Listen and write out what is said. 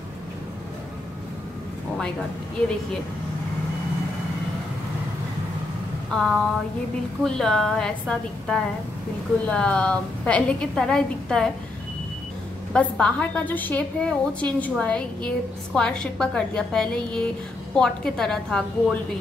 O my God, ये देखिए, ये बिल्कुल ऐसा दिखता है, बिल्कुल पहले की तरह ही दिखता है, बस बाहर का जो शेप है वो चेंज हुआ है। ये स्क्वायर शेप का कर दिया, पहले ये पॉट के तरह था, गोल।